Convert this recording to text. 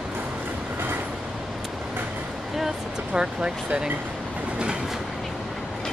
Yes, it's a park-like setting.